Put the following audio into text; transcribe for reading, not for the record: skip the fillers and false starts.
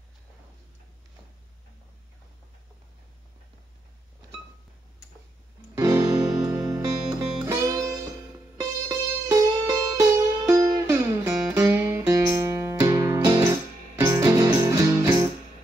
(no speech)